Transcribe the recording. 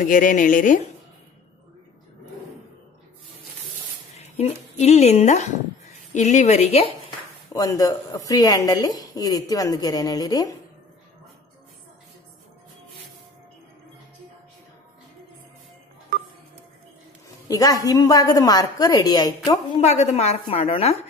ಗೆರೆನ ಎಳೀರಿ. ಇಲ್ಲಿಂದ ಇಲ್ಲಿವರೆಗೆ ಒಂದು ಫ್ರೀ ಹ್ಯಾಂಡಲ್ಲಿ ಈ ರೀತಿ ಒಂದು ಗೆರೆನ ಎಳೀರಿ. ಈಗ ಹಿಂಭಾಗದ ಮಾರ್ಕ್ ರೆಡಿ ಆಯಿತು. ಮುಂಭಾಗದ ಮಾರ್ಕ್ ಮಾಡೋಣ.